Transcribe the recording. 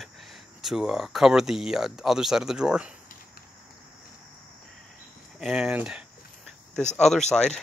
to cover the other side of the drawer. And this other side.